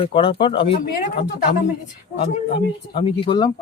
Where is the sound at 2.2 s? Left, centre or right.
Centre.